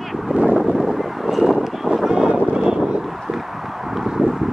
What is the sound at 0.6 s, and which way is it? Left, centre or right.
Vehicle, centre.